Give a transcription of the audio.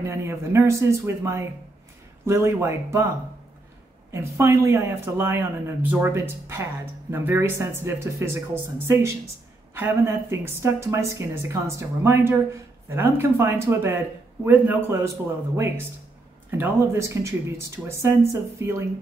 Any of the nurses with my lily white bum. And finally, I have to lie on an absorbent pad, and I'm very sensitive to physical sensations. Having that thing stuck to my skin is a constant reminder that I'm confined to a bed with no clothes below the waist. And all of this contributes to a sense of feeling